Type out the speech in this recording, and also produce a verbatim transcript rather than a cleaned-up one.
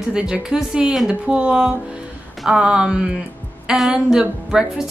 To the jacuzzi and the pool, um, and the breakfast.